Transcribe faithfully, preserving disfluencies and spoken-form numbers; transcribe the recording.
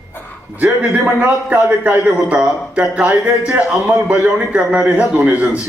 जे विधिमंडळात कायदे कायदे होतात, त्या कायद्याची अंमलबजावणी करणारे ह्या दोन एजन्सी.